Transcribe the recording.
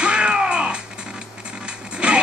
(no speech)